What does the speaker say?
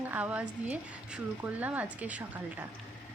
আওয়াজ দিয়ে শুরু করলাম আজকের সকালটা।